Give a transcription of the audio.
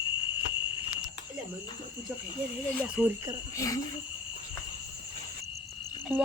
એટલે મને પૂછો કે એટલે ચોરી કરે.